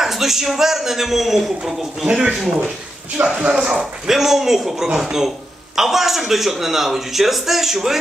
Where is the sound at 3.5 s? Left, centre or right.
Centre.